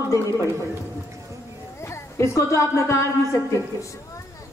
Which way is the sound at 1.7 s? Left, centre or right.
Left.